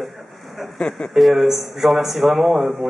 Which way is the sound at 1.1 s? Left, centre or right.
Centre.